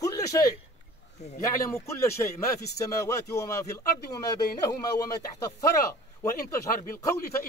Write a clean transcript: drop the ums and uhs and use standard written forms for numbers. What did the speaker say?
كل شيء، يعلم كل شيء، ما في السماوات وما في الأرض وما بينهما وما تحت الثرى، وإن تجهر بالقول.